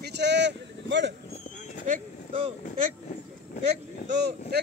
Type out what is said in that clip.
पीछे बढ़, 1 2 1 1 2 1।